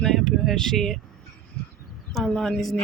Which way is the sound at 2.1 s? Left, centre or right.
Centre.